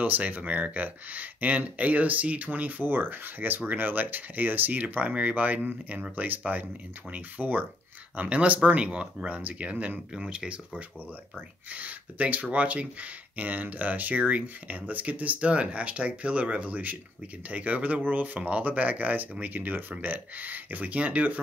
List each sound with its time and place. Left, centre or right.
0.0 s speech: right
8.2 s speech: right
10.1 s speech: centre
11.3 s speech: right